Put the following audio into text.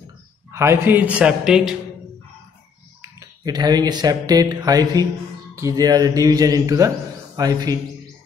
Hyphae is septate. It having a septate hyphae. There are a division into the hyphae.